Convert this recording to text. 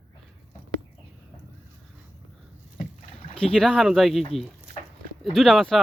কি কি রাখানো যায়? কি কি দুইটা মাছ।